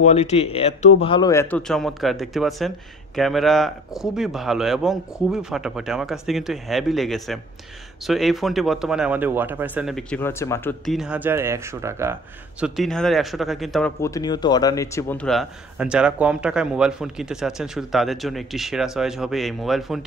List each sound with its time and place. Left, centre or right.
0.0 s speech: left; by 20.1 s centre